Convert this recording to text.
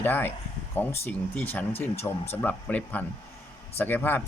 ได้ของสิ่งที่ฉันชื่นชมสำหรับเมล็ดพันธุ์ ศักยภาพ